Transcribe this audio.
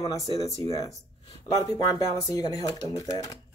When I say that to you guys, a lot of people are unbalanced and you're going to help them with that.